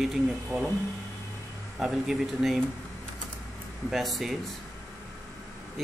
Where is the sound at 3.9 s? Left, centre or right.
Centre.